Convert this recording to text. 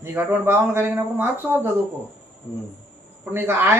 నీకు అటువంటి భావన కలిగినప్పుడు మార్క్స్ వాళ్ళు చదువుకో. ఇప్పుడు నీకు ఆయన.